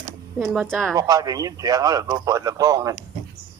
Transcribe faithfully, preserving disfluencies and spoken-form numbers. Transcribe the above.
แม่นบ่จ้า บ่ค่อยได้ยินเสียงเลยบ่เปิดลำโพงนี่